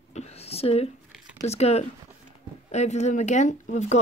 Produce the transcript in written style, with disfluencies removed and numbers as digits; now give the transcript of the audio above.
So let's go over them again.